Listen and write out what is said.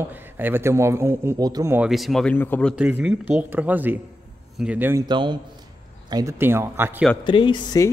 Aí vai ter um outro móvel. Esse móvel ele me cobrou 3 mil e pouco pra fazer, entendeu? Então, ainda tem, ó, aqui, ó, 3, 6.